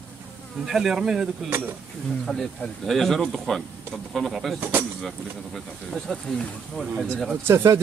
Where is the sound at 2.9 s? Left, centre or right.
Centre.